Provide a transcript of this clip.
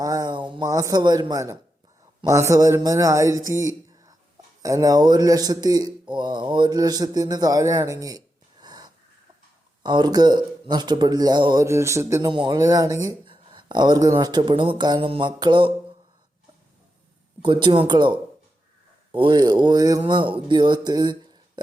മാസവരുമാനം 1 ലക്ഷത്തിന് താഴെയാണെങ്കിൽ അവർക്ക് നഷ്ടപ്പെടില്ല. 1 ലക്ഷത്തിന് മുകളിലാണെങ്കിൽ അവർക്ക് നഷ്ടപ്പെടും. കാരണം മക്കളോ കൊച്ചുമക്കളോ ഉയർന്ന ഉദ്യോഗസ്ഥർ.